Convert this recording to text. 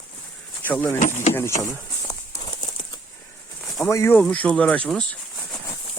Çalıların hepsi dikenli çalı. Ama iyi olmuş yolları açmanız.